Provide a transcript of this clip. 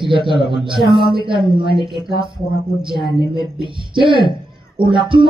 Siga t'a la walahi. Caman bɛ ka ɲuman de kɛ k'a fɔra ko jahanɛmɛ bɛ yen. Tiɲɛ. O la kuma.